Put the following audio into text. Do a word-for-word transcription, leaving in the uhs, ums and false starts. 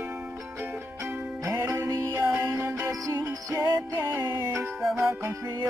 Era un día en el diecisiete, estaba con frío.